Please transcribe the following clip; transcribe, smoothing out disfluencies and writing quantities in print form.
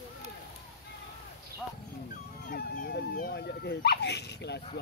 Beda kan, wah, lihat ke kelas.